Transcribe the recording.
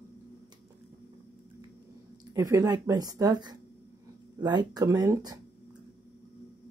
If you like my stuff, like, comment.